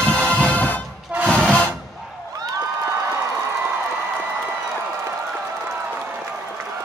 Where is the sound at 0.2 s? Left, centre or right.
Centre.